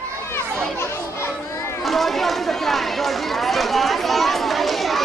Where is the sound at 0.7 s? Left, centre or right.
Left.